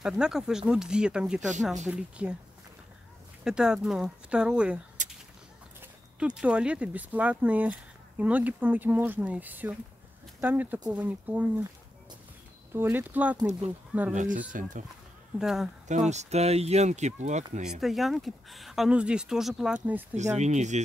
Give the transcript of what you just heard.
Одна кафешка, ну две там где-то, одна вдалеке. Это одно. Второе. Тут туалеты бесплатные. И ноги помыть можно, и все. Там я такого не помню. Туалет платный был на Нарвавису. 20 центов. Да. Там стоянки платные. Стоянки. А ну здесь тоже платные стоянки. Извини, здесь.